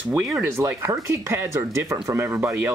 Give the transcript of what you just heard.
Weird is, like, her kick pads are different from everybody